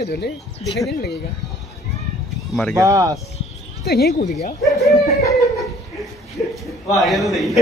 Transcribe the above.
दिखाई देने लगेगा। मर गया। बस। तो यहीं कूद गया। वाह, ये तो सही।